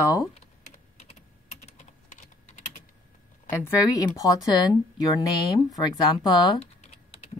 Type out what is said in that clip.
And very important, your name, for example,